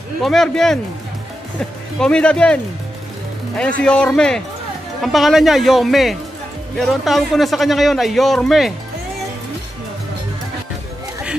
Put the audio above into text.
Comer bien. Comida bien. Ayan si Yorme. Ang pangalan niya, Yome. Pero ang tawag ko na sa kanya ngayon ay Yorme.